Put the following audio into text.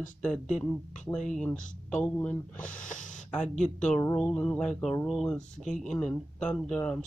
That didn't play and stolen. I get the rolling like a rolling skating and thunder. I'm